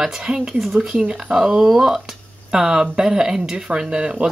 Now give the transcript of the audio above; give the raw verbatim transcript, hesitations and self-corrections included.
My tank is looking a lot uh, better and different than it was.